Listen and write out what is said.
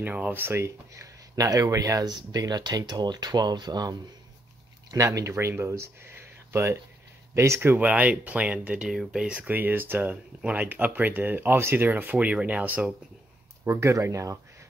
Obviously, not everybody has big enough tank to hold 12, not many rainbows. But basically what I plan to do basically is to, when I upgrade the, obviously they're in a 40 right now, so we're good right now.